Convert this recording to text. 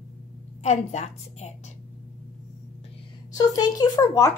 And that's it. So thank you for watching.